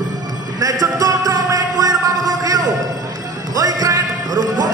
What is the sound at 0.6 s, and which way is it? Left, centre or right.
Music, right.